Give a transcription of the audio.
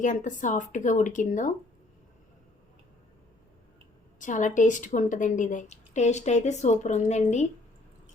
ఎంత సాఫ్ట్గా ఉడికిందో, చాలా టేస్ట్గా ఉంటుందండి ఇది. టేస్ట్ అయితే సూపర్ ఉందండి.